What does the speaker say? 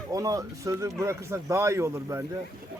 Ona sözü bırakırsak daha iyi olur bence.